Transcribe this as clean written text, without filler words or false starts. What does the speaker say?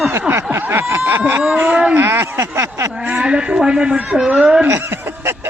โอ้ย แหมแล้วตัวนั้นมันเกิน